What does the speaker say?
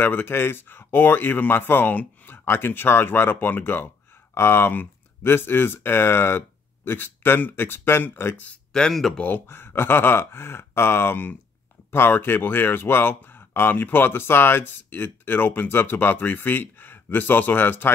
Whatever the case, or even my phone, I can charge right up on the go. This is a extendable power cable here as well. You pull out the sides, it opens up to about 3 feet. This also has